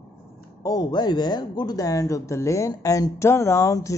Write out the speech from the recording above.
Oh, very well. Go to the end of the lane and turn around.